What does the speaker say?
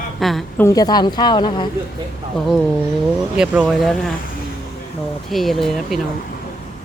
ลุงจะทานข้าวนะคะ โอ้โห เรียบร้อยแล้วนะคะ รอเทเลยนะพี่น้อง